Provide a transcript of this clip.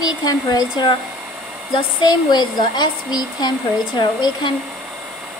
Temperature the same with the SV temperature. We can.